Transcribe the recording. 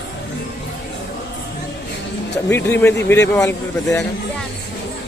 మీ dream ఏంది? మీరు అయిపోవాలనుకుంటున్నారు పెద్దయ్యాక?